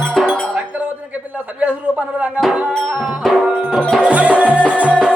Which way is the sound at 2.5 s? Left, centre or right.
Centre.